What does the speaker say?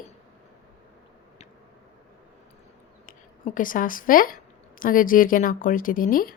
Okay, ಸಾಸಿವೆ ಹಾಗೆ ಜೀರಿಗೆನ ಹಾಕ್ಕೊಳ್ತಿದ್ದೀನಿ.